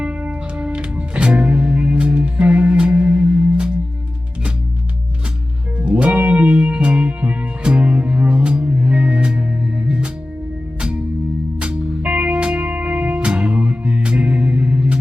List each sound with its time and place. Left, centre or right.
0.0 s music: right
5.8 s music: right
10.8 s music: right
12.0 s music: right
14.0 s music: right